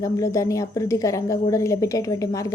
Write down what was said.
రంగంలో దాన్ని అభివృద్ధికరంగా కూడా నిలబెట్టేటువంటి మార్గం.